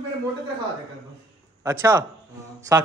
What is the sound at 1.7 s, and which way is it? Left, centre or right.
Speech, centre.